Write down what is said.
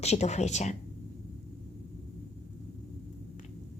হয়ে যান।